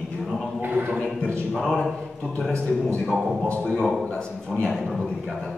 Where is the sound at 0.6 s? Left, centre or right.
Right.